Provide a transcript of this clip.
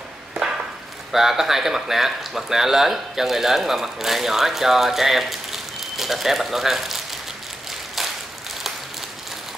Và có hai cái mặt nạ, mặt nạ lớn cho người lớn và mặt nạ nhỏ cho trẻ em. Chúng ta xé bịch luôn ha.